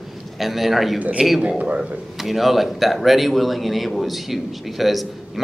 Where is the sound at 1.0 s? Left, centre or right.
Right.